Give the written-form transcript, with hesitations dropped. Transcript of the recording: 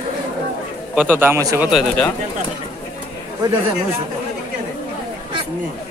কত দাম হয়েছে? কত দুইটা?